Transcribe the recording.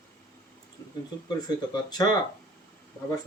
তুমি চুপ করে শুয়ে থাকো। আচ্ছা বাবা।